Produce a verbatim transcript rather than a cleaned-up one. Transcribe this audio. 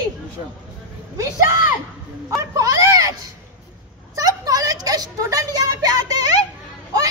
Mission और college, सब college के स्टूडेंट यहाँ पे आते हैं। और।